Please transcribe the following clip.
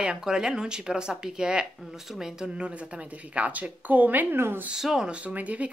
Ancora gli annunci, però sappi che è uno strumento non esattamente efficace, come non sono strumenti efficaci.